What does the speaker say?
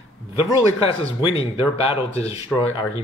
The ruling class is winning their battle to destroy our